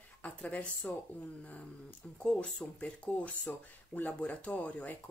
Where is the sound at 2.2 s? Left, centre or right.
Centre.